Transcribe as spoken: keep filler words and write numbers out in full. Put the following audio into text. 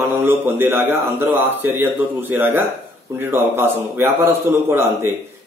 పొందేలాగా అందరూ ఆశ్చర్యంతో చూసేలాగా ఉండే అవకాశం. వ్యాపారస్తులు కూడా అంతే.